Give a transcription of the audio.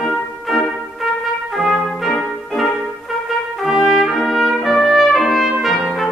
(no speech)